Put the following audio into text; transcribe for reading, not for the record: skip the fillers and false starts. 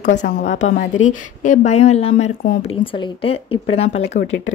Because அவங்க வாப்பா மாதிரி பயம் இல்லாமல் இருக்கும் அப்படின்னு சொல்லிட்டு இப்படி தான் பழக்க விட்டுட்டு.